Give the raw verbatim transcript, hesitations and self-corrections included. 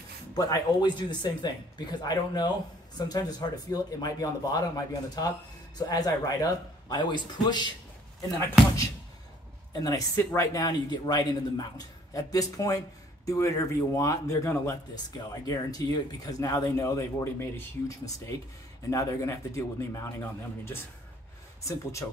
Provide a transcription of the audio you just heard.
But I always do the same thing because I don't know. Sometimes it's hard to feel it. It might be on the bottom, it might be on the top. So as I ride up, I always push and then I punch. And then I sit right down and you get right into the mount. At this point, do whatever you want. They're gonna let this go. I guarantee you it, because now they know they've already made a huge mistake and now they're gonna have to deal with me mounting on them. I mean, just simple choke.